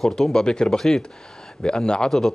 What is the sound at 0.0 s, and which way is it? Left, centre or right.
Speech, centre.